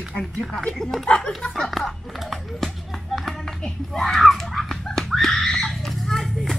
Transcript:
Anjir, kaget.